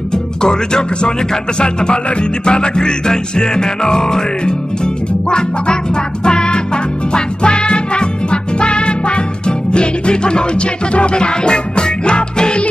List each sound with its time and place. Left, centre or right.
0.1 s music: left